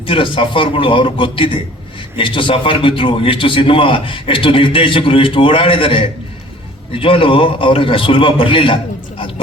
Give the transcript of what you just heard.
ಬಿದ್ದಿರೋ ಸಫರ್ಗಳು ಅವ್ರಿಗೆ ಗೊತ್ತಿದೆ. ಎಷ್ಟು ಸಫರ್ ಬಿದ್ದರು, ಎಷ್ಟು ಸಿನಿಮಾ, ಎಷ್ಟು ನಿರ್ದೇಶಕರು ಎಷ್ಟು ಓಡಾಡಿದ್ದಾರೆ. ನಿಜವಾಗ್ಲೂ ಅವ್ರಿಗೆ ಸುಲಭ ಬರಲಿಲ್ಲ ಅದು.